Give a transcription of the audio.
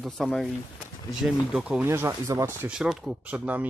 Do samej ziemi, do kołnierza i zobaczcie, w środku przed nami.